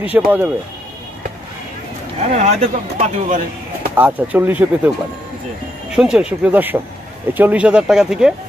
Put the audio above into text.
40-এ পাওয়া যাবে? হ্যাঁ, হয়তো পাতেও পারে। আচ্ছা, 40-এ পেতেও পারে। শুনছেন সুপ্রিয় দর্শক, এই 40,000 টাকা থেকে।